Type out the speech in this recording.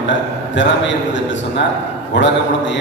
திறமை இருந்தது என்று சொன்னால் உலகம் முழுவதும்.